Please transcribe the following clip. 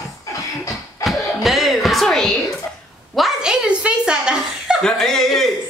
No, sorry. Why is Aiden's face like that? No, hey, hey, hey.